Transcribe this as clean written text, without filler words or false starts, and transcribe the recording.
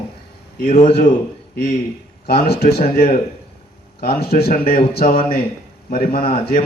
ఈరోజు ఈ constitution day ఉత్సవాన్ని మరి మన.